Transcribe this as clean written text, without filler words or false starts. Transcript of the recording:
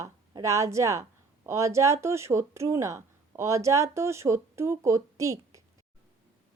রাজা, অজাতশত্রুনা অজাতশত্রু কর্তৃক।